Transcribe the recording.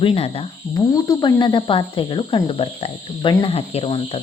ಕಬ್ಬಿಣದ ಬೂದು ಬಣ್ಣದ ಪಾತ್ರೆಗಳು ಕಂಡು ಬರ್ತಾ ಇತ್ತು, ಬಣ್ಣ ಹಾಕಿರುವಂಥದ್ದು.